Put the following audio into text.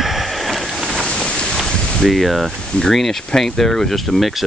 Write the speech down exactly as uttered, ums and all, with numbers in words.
The uh, greenish paint there was just a mix of